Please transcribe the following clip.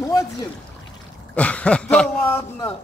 Один? Да ладно!